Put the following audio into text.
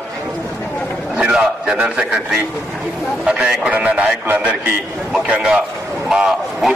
జిల్లా general secretary, అట్లనే ఇక్కడ ఉన్న నాయకులందరికీ, ముఖ్యంగా మా బూత్.